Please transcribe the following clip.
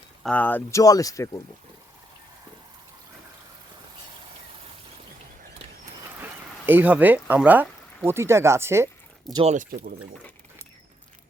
জল স্প্রে করব। এইভাবে আমরা প্রতিটা গাছে জল স্প্রে করে দেবো।